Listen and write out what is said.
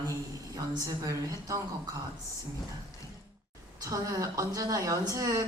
많이 연습을 했던 것 같습니다. 네. 저는 언제나 연습.